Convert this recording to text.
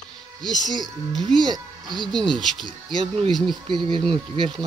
Если две единички и одну из них перевернуть вверх.